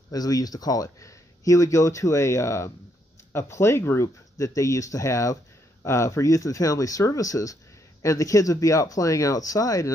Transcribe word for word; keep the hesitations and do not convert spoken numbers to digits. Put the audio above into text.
as we used to call it. He would go to a, um, a play group that they used to have uh, for Youth and Family Services, and the kids would be out playing outside. And